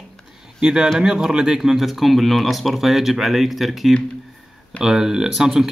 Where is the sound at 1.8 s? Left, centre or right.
Centre.